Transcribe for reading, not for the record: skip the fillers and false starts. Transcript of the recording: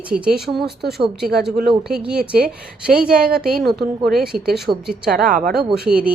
যেই সমস্ত সবজি গাছগুলো উঠে গিয়েছে সেই জায়গাতেই নতুন করে শীতের সবজির চারা আবারও বসিয়ে দিই।